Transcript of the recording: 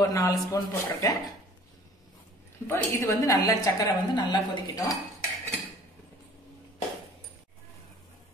ஒரு 4 ஸ்பூன் போட்டிருக்கேன். இப்போ இது வந்து நல்லா சர்க்கரை வந்து நல்லா கொதிக்கட்டும்.